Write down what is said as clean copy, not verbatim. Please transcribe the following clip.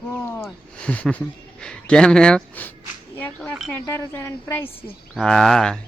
કેમ એમ? 1,18,000 પ્રાઇસ છે. હા.